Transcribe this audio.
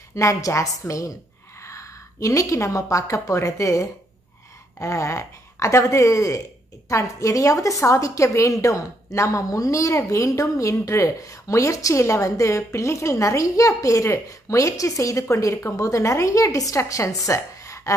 நான் ஜாஸ்மின். இன்னைக்கு நம்ம பார்க்க போகிறது, அதாவது தான் எதையாவது சாதிக்க வேண்டும், நம்ம முன்னேற வேண்டும் என்று முயற்சியில் பிள்ளைகள் நிறைய பேர் முயற்சி செய்து கொண்டிருக்கும் போது நிறைய டிஸ்ட்ராக்ஷன்ஸ்.